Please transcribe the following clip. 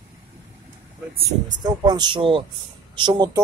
Працює. Сказав пан, що мотор.